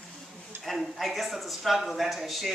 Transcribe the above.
And I guess that's a struggle that I share.